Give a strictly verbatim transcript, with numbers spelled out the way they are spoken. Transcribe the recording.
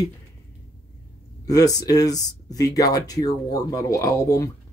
This is the God Tier War Metal album.